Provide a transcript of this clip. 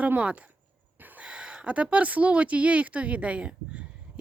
Громад. А тепер слово тієї, хто відає.